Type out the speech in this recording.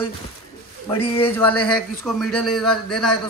बड़ी एज वाले हैं, किसको मिडिल एज वाले देना है तो।